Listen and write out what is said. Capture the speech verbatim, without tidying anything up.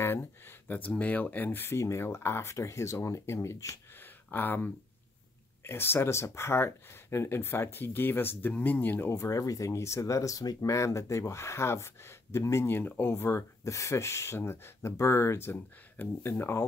That's male and female, after his own image. Um, set us apart. And in fact, he gave us dominion over everything. He said, let us make man that they will have dominion over the fish and the, the birds and, and, and all.